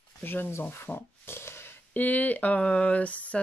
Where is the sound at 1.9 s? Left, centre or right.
Left.